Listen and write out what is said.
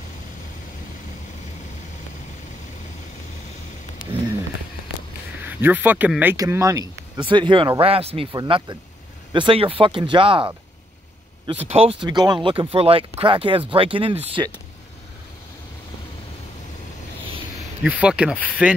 You're fucking making money to sit here and harass me for nothing. This ain't your fucking job. You're supposed to be going looking for, like, crackheads breaking into shit. You fucking offend.